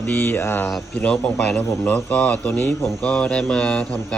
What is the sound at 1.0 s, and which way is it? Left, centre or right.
A man's voice, centre.